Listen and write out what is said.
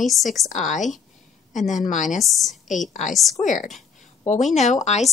26i and then minus 8i squared. Well, we know I